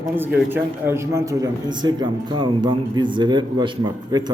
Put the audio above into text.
Yapmanız gereken Ercüment Hocam Instagram kanalından bizlere ulaşmak ve